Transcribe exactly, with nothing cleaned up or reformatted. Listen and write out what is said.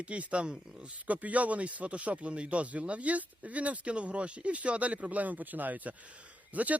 Якийсь там скопійований, сфотошоплений дозвіл на в'їзд, він їм скинув гроші, і все, а далі проблеми починаються. Зачитую.